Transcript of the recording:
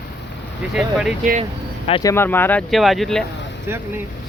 વિશેષ પડી છે. આ છે મારા મહારાજ છે બાજુ એટલે. ચેક નહીં.